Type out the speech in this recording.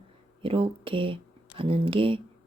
이렇게 가는 게.